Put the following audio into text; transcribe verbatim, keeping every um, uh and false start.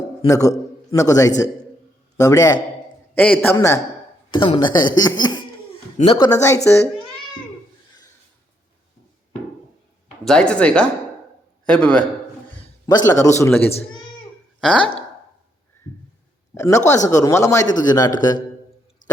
नको नको जायचं बाबड्या. ए थांब ना, थांब ना, नको ना जायचं. जायचंच आहे का? हे बाबा, बसला का रुसून लगेच? हा, नको असं करू, मला माहिती आहे तुझे नाटकं.